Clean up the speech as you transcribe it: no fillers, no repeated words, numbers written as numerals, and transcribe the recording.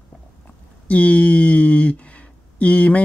Y me